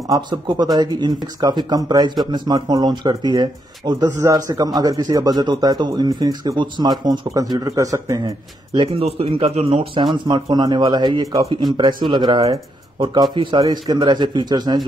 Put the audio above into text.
आप सबको पता है कि इन्फिनिक्स काफी कम प्राइस पे अपने स्मार्टफोन लॉन्च करती है और 10,000 से कम अगर किसी का बजट होता है तो वो इन्फिनिक्स के कुछ स्मार्टफोन्स को कंसीडर कर सकते हैं। लेकिन दोस्तों इनका जो नोट 7 स्मार्टफोन आने वाला है ये काफी इंप्रेसिव लग रहा है और काफी सारे इसके अंदर ऐसे फीचर्स हैं।